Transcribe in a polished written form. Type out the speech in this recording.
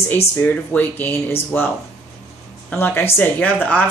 A spirit of weight gain as well. And like I said, you have the option.